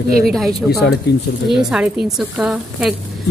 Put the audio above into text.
ये भी 250 का। 350 रुपये। ये 350 का है।